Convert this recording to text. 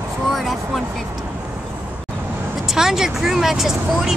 Ford F-150. The Tundra Crewmax has 40